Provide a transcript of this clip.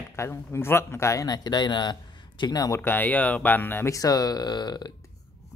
Cái mình vặn cái này thì đây là chính là một cái bàn mixer.